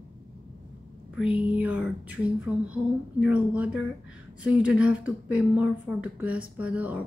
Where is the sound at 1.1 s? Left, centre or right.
Centre.